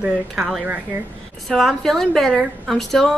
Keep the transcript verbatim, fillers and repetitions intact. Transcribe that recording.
The Kylie right here. So I'm feeling better. I'm still